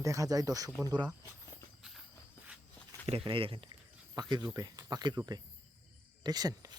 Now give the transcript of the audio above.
দেখা যায় দর্শক বন্ধুরা, এই দেখেন, এই দেখেন, পাখির রূপে, পাখির রূপে দেখছেন?